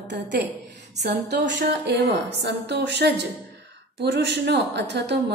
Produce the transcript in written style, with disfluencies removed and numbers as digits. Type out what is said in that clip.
વર્તતે. સંતોષ એવ, સંતોષ જ પુરુષનો અથવા તો.